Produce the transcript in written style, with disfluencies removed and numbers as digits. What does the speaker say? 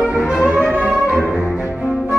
(no speech)